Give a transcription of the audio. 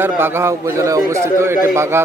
বাঘা উপজেলায় অবস্থিত। এটি বাঘা।